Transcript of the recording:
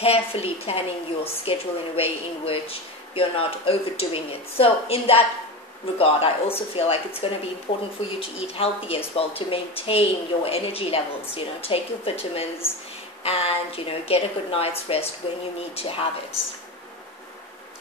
Carefully planning your schedule in a way in which you're not overdoing it. So in that regard, I also feel like it's going to be important for you to eat healthy as well, to maintain your energy levels. Take your vitamins and get a good night's rest when you need to have it.